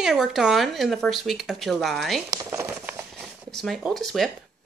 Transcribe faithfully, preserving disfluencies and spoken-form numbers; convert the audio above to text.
I worked on in the first week of July is my oldest W I P.